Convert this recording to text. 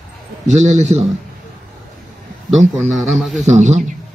Je l'ai laissé là-bas. Donc on a ramassé ça ensemble.